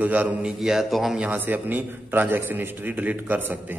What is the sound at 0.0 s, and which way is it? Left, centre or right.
Speech, right.